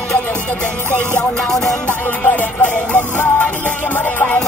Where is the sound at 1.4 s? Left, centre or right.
Centre.